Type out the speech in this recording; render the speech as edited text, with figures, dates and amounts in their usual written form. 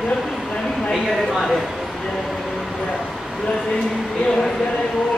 You are saying.